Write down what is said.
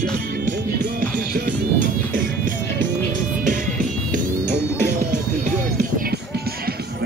Only God can judge me. Only God can judge me.